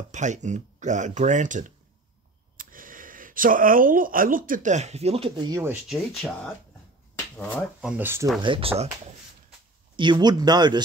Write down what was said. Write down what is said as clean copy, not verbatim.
Patent granted. So I looked at the, if you look at the USG chart, right, on the Stihl Hexa, you would notice